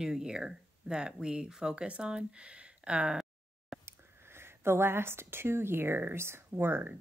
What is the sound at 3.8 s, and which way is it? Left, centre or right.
Speech, right.